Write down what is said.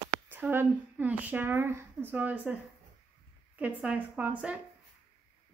Tub and a shower, as well as a good sized closet.